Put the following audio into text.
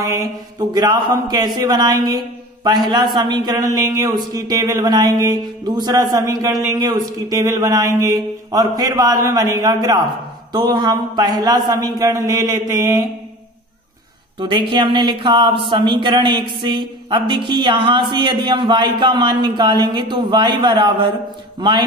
है। तो ग्राफ हम कैसे बनाएंगे, पहला समीकरण लेंगे उसकी टेबल बनाएंगे, दूसरा समीकरण लेंगे उसकी टेबल बनाएंगे और फिर बाद में बनेगा ग्राफ। तो हम पहला समीकरण ले लेते हैं। तो देखिए हमने लिखा अब समीकरण 1 से, अब देखिए यहां से यदि हम y का मान निकालेंगे तो y बराबर